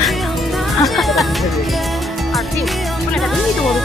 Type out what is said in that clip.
Arting.